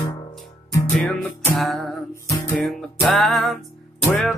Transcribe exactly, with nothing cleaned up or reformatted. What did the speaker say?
In the pines, in the pines, where